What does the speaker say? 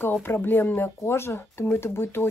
Кого проблемная кожа, думаю, это будет